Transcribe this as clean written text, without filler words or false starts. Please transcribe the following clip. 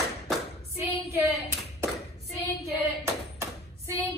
Sink it, sink it, sink.